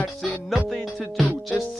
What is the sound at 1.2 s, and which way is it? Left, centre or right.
Music, centre.